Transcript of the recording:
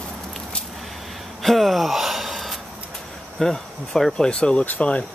Oh, yeah, the fireplace though looks fine.